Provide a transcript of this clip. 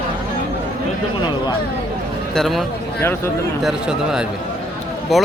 14 মন হবে বা। 13 মন? 13-14 মন। 13-14 মন আসবে। বড়।